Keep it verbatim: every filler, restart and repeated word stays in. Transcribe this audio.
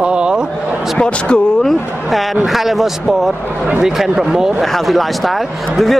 All sports school and high level sport, we can promote a healthy lifestyle. We will.